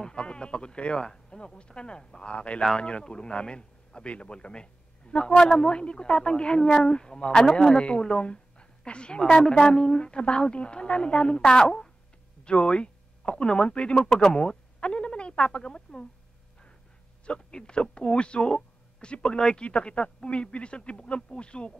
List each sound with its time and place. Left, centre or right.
0.0 s speech: left
14.8 s a sound: left
15.5 s speech: left
17.3 s speech: left